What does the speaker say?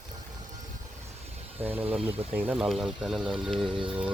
Panel வந்து பார்த்திங்கன்னா 4 4 panel வந்து.